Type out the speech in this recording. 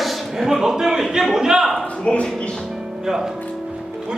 매번 너 때문에 이게 뭐냐? 구멍 새끼. 야, 돈.